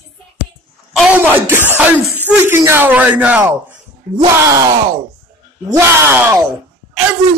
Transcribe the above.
Oh my God, I'm freaking out right now. Wow. Wow. Everyone.